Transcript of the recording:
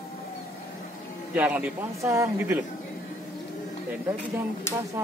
Jangan dipasang gitu loh. Tenda itu jangan dipasang.